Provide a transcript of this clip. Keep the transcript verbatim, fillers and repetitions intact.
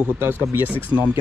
होता है उसका B S six norm के।